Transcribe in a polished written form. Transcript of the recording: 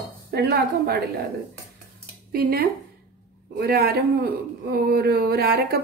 വെള്ളമാക്കാൻ പാടില്ല അത്. പിന്നെ ഒരു അരക്കപ്പ്.